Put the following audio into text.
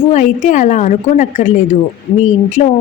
నువ్వు అయితే అలా అనుకోనక్కర్లేదు. మీ ఇంట్లో.